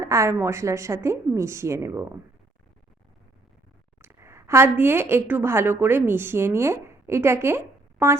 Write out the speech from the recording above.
আর মশলার সাথে মিশিয়ে নেব। হাত দিয়ে একটু ভালো করে মিশিয়ে নিয়ে এটাকে 5